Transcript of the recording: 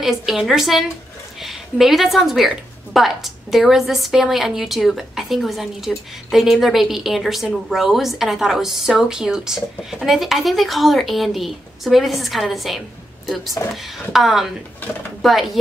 Is Anderson. Maybe that sounds weird, but there was this family on YouTube, I think it was on YouTube, they named their baby Anderson Rose, and I thought it was so cute. And I think they call her Andy, so maybe this is kind of the same. Oops. But